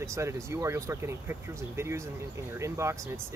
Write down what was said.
Excited as you are. You'll start getting pictures and videos in your inbox, and it's